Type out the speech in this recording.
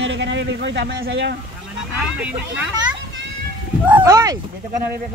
Halika na, baby ko. Tama yan sa'yo. Tama na ka, mainit na. Oy! Dito ka na, baby.